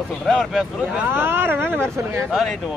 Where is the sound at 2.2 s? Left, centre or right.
Centre.